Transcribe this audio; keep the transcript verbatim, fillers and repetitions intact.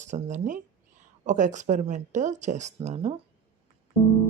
వస్తుందని ఒక ఎక్స్పెరిమెంట్ చేస్తున్నాను.